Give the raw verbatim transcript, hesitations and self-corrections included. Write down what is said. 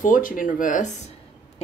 Fortune in reverse.